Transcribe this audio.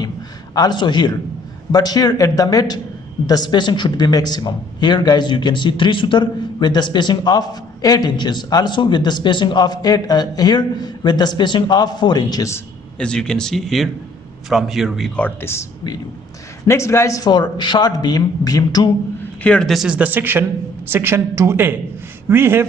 Also here, but here at the mid the spacing should be maximum. Here guys, you can see 3 suture with the spacing of 8 inches, also with the spacing of 8, here with the spacing of 4 inches. As you can see here, from here we got this value. Next guys, for short beam, beam 2, here this is the section 2A. We have